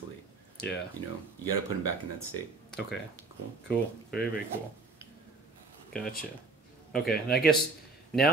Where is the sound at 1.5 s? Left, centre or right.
Left.